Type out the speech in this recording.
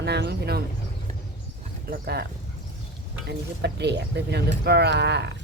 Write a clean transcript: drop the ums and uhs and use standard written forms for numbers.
หนังพี่น้อง แล้วก็ อันนี้คือปลาแดกเด้อพี่น้องเด้อ ปลาร้า